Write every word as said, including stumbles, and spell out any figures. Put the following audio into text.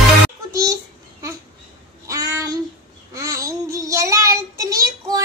குட்டீஸ், ஆம், ஆ, இங்க எல்லா இடத்துலயும்.